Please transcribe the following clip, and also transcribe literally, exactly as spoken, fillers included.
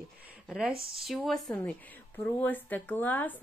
Расчесаны, просто классно.